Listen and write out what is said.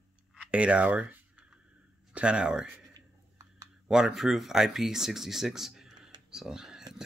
8 hour, 10 hour. Waterproof IP66. So.